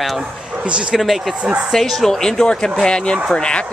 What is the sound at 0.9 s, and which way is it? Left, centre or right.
Speech, centre.